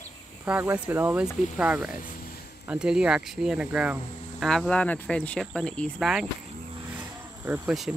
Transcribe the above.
Progress will always be progress until you're actually on the ground. Avalon at Friendship on the East Bank. We're pushing.